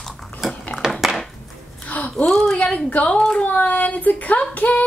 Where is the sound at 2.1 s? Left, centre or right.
Centre.